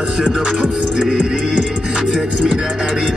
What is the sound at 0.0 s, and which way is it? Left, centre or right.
Music, right.